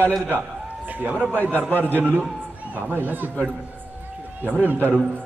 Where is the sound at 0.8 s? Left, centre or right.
Right.